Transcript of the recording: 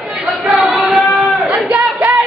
Let's go, Katie!